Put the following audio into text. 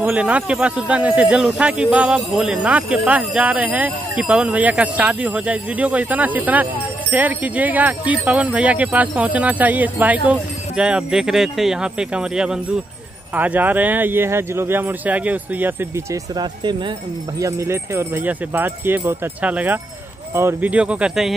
भोलेनाथ के पास सुल्तान से जल उठा कि बाबा भोलेनाथ के पास जा रहे हैं कि पवन भैया का शादी हो जाए। इस वीडियो को इतना से इतना शेयर कीजिएगा कि पवन भैया के पास पहुंचना चाहिए इस भाई को। जय। आप देख रहे थे यहाँ पे कंवरिया बंधु आज आ रहे हैं। ये है जिलोबिया मोड़ से आगे उस सुइया से बीच इस रास्ते में भैया मिले थे और भैया से बात किए, बहुत अच्छा लगा। और वीडियो को करते हैं।